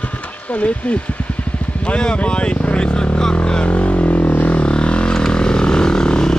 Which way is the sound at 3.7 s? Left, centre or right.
Left.